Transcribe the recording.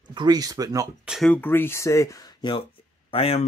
Greased, but not too greasy. You know, I am